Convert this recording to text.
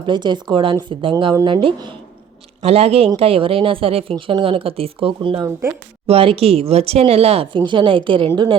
Apply చేసుకోవడానికి సిద్ధంగా ఉండండి. అలాగే ఇంకా ఎవరైనా సరే ఫింక్షన్ కనుక తీసుకోకుండా ఉంటే వారికి వచ్చే నెల ఫింక్షన్ అయితే 2 నెలల.